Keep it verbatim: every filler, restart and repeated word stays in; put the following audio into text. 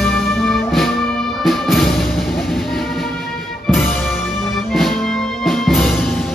(no speech)